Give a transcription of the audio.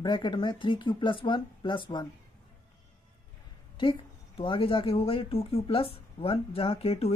Bracket में 3q plus 1 plus 1, ठीक। तो आगे जाके होगा ये 2q plus 1, जहाँ k2।